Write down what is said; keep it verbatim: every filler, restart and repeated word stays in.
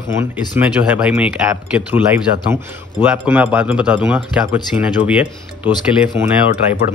Phone. इसमें जो है भाई मैं एक ऐप के थ्रू लाइव जाता हूँ, वो ऐप को मैं आप बाद में बता दूंगा क्या कुछ सीन है जो भी है। तो उसके लिए फ़ोन है और ट्राइपॉड।